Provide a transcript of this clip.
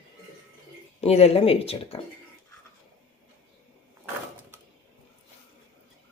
ഇനി ഇതെല്ലാം വേവിച്ചെടുക്കാം.